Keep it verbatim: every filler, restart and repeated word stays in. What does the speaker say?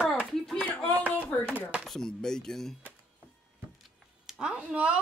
He peed all over here. Some bacon. I don't know.